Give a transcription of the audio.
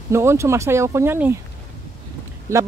Noon sumasayaw ko niyan eh.